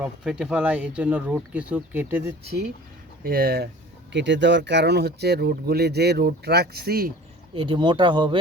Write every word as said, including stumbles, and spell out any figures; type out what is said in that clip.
ফেটে ফেলায়, এই জন্য রুট কিছু কেটে দিচ্ছি। কেটে দেওয়ার কারণ হচ্ছে রুটগুলি যে রুট রাখছি এটি মোটা হবে।